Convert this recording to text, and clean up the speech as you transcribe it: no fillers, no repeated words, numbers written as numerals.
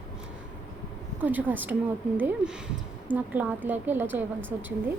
కొంచెం కష్టం అవుతుంది. నాకు క్లాత్ లేక ఇలా చేయవలసి వచ్చింది.